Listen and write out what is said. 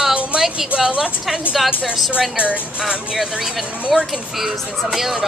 Oh, Mikey, well, lots of times when dogs are surrendered here, they're even more confused than some of the other dogs.